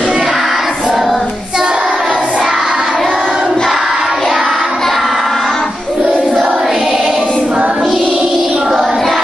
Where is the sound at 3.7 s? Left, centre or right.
Centre.